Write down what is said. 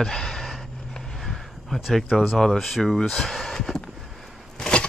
I take those other shoes.